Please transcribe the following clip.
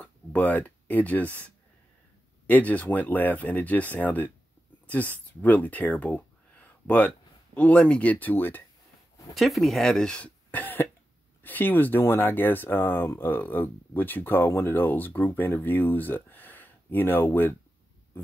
But it just went left and it just sounded just really terrible. But let me get to it. Tiffany Haddish, she was doing, I guess, what you call one of those group interviews, you know, with